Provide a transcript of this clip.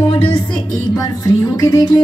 Model से एक बार free होके देख ले।